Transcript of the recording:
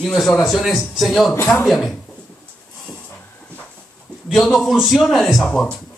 Y nuestra oración es: Señor, cámbiame. Dios no funciona de esa forma.